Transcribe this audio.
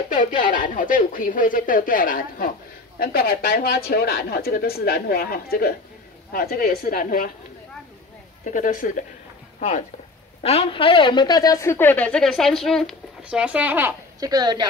倒吊兰吼，这有开花，这倒吊兰吼，咱讲的白花球兰吼，这个都是兰花吼，这个，好，这个也是兰花，这个都是的，好，然后还有我们大家吃过的这个山苏、沙沙哈，这个鸟。